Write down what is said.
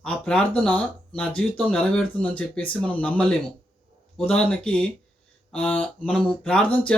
ఆ ప్రార్థన నా జీవితం నెరవేరుతుందని చెప్పేసి మనం నమ్మలేము. ఉదాహరణకి మనము ప్రార్థన.